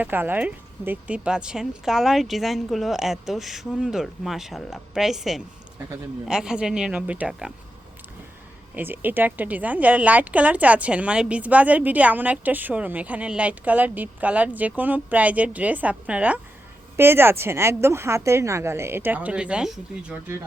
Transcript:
Colour দেখতেই পাচ্ছেন, colour ডিজাইনগুলো এত সুন্দর মাশাআল্লাহ। প্রাইস সেম 1099 টাকা। এই যে এটা একটা ডিজাইন, যারা লাইট কালার চাচ্ছেন, মানে বীজবাজার বিডি এমন একটা শোরুম, এখানে light colour, deep colour যে কোনো প্রাইজের ড্রেস আপনারা পেয়ে যাচ্ছেন একদম হাতের নাগালে। এটা একটা ডিজাইন। সুতি, জর্জেট।